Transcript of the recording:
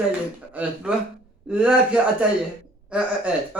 Evet bu. Like atayı. Evet.